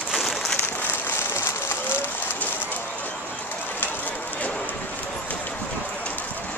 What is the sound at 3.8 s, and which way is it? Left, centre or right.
Run, left.